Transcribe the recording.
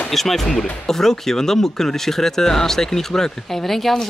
Is mijn vermoeden. Of rook je, want dan kunnen we de sigaretten aansteken niet gebruiken. Hé, wat denk je anders